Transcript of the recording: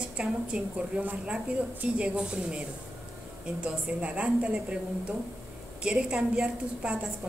Chicamo quien corrió más rápido y llegó primero. Entonces la danta le preguntó: ¿quieres cambiar tus patas con